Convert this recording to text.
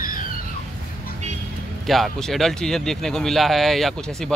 क्या कुछ एडल्ट चीज़ें देखने को मिला है या कुछ ऐसी?